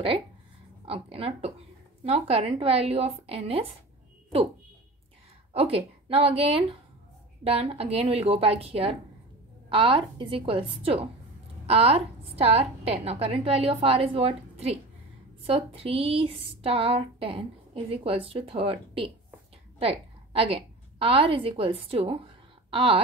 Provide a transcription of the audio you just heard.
Right? Okay, now 2. Now current value of n is 2. Okay, now again done. Again we'll go back here. R is equals to R star 10. Now current value of R is what? 3. So 3 star 10 is equals to 30. Right. Again R is equals to R.